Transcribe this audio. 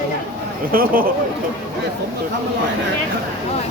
สมกับคำอร่อยนะ